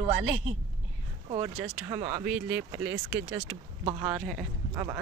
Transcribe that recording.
वाले। और जस्ट हम अभी लेह पैलेस के जस्ट बाहर हैं। अब।